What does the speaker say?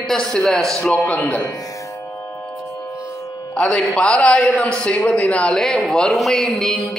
சில ஸ்லோகங்கள், அதை பாராயணம் செய்வதினாலே வறுமை நீங்கி.